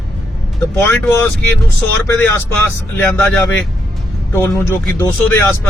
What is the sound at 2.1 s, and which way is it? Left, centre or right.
Speech, centre.